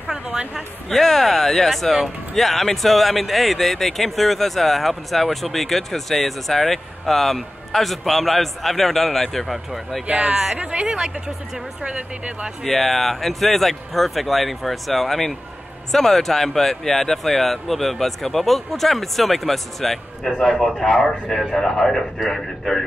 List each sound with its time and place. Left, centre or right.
0.1 s a sound: right
0.8 s speech: centre
10.0 s speech: right
12.6 s speech: centre